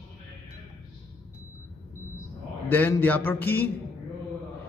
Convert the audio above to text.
Then the upper key.